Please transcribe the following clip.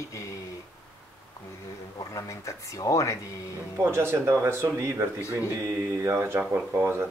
Ornamentazione, di... Un po' già si andava verso il Liberty, quindi aveva già qualcosa.